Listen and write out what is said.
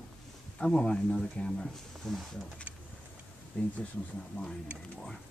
I'm gonna buy another camera for myself. Being this one's not mine anymore.